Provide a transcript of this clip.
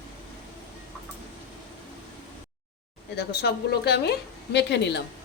এই দেখো সবগুলোকে আমি মেখে নিলাম।